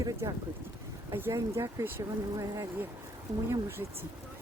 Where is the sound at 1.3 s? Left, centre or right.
Right.